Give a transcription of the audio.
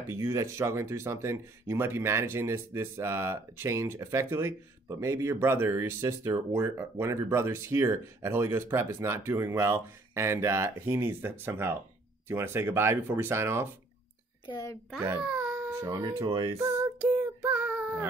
Be you that's struggling through something. You might be managing this change effectively, but maybe your brother or your sister or one of your brothers here at Holy Ghost Prep is not doing well, and he needs some help. Do you want to say goodbye before we sign off? Goodbye. Good. Show them your toys. Pokeball.